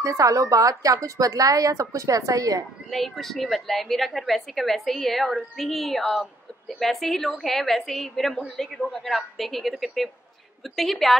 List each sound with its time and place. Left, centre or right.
0.0 s speech: right
2.9 s a woman's voice: centre